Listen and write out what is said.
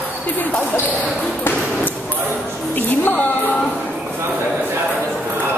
呢邊講唔到點啊？